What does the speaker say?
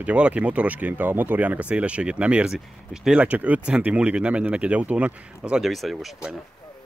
Hogyha valaki motorosként a motorjának a szélességét nem érzi, és tényleg csak 5 centi múlik, hogy ne menjenek egy autónak, az adja vissza a jogosítványát.